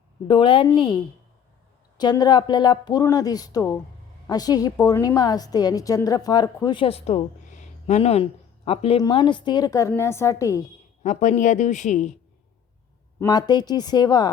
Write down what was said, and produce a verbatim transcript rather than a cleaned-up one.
डोळ्यांनी चंद्र आपल्याला पूर्ण दिसतो अशी ही पौर्णिमा असते आणि चंद्र फार खुश असतो. म्हणून आपले मन स्थिर करण्यासाठी आपण या दिवशी मातेची सेवा.